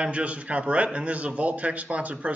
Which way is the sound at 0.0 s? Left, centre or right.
Right.